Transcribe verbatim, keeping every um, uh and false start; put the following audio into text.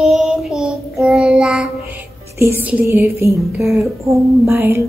This little finger on my.